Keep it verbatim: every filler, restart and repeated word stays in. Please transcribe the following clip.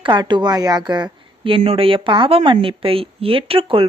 காட்டுவாயாக. என்னுடைய பாவ மன்னிப்பை ஏற்றுக்கொள்.